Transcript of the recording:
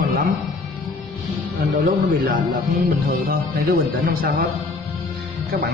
Mình lắm, nên đôi lúc nó bị lệch là cũng bình thường thôi, nên cứ bình tĩnh không sao hết. Các bạn.